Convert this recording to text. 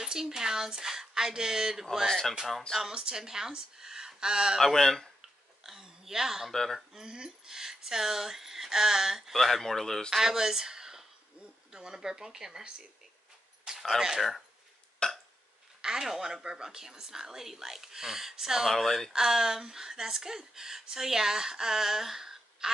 15 pounds. I did what? Almost 10 pounds. Almost 10 pounds. I win. Yeah. I'm better. Mm-hmm. So, but I had more to lose, too. I was, don't want to burp on camera, excuse me. I don't care. I don't want to burp on camera. It's not ladylike. So I'm not a lady. That's good. So yeah,